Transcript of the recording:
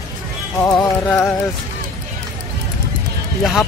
और यहाँ।